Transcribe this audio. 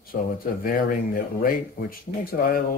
So it's a varying the rate, which makes it a little